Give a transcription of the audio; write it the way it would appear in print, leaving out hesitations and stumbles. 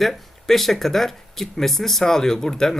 5'e kadar gitmesini sağlıyor burada.